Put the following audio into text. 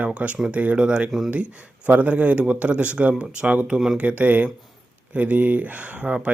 అవకాశం అయితే 7వ తారీఖు ఉంది. ఫర్దర్గా ఇది ఉత్తర దిశగా సాగుతూ మనకైతే ఇది.